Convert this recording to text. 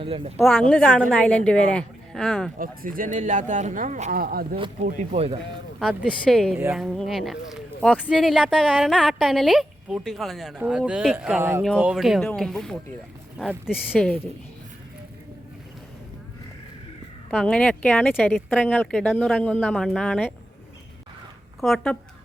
ഓ, അങ്ങ് കാണുന്ന ഐലൻഡ് വരെ. ആ. ഓക്സിജൻ ഇല്ലാത്ത കാരണം അത് പൂട്ടിപ്പോയതാണ്. അത് ശരി. അങ്ങനെ ഓക്സിജൻ ഇല്ലാത്ത കാരണം ആ ടണല് പൂട്ടിക്കളഞ്ഞാണ്. പൂട്ടിക്കളഞ്ഞു. കോവിഡിന്റെ മുമ്പ് പൂട്ടിയതാണ്. അത് ശരി. അപ്പം അങ്ങനെയൊക്കെയാണ് ചരിത്രങ്ങൾ കിടന്നുറങ്ങുന്ന മണ്ണാണ് കോട്ട.